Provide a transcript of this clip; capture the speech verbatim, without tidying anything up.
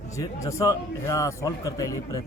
जे जसं ह्या सॉल्व्ह करता येईल हे प्रयत्न.